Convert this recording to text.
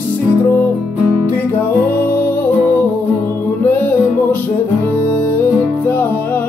Sidro digao ne može vetar.